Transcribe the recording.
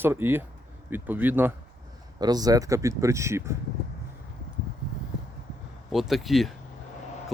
І, відповідно, розетка під причіп. От такі.